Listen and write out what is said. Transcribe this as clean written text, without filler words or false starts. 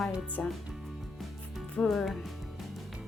В.